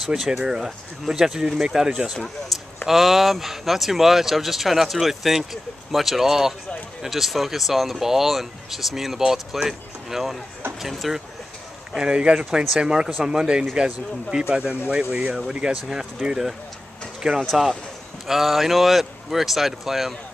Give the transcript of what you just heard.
Switch hitter. What did you have to do to make that adjustment? Not too much. I was just trying not to really think much at all and just focus on the ball, and it's just me and the ball at the plate, and it came through. And you guys are playing San Marcos on Monday, and you guys have been beat by them lately. What do you guys have to do to get on top? You know what? We're excited to play them.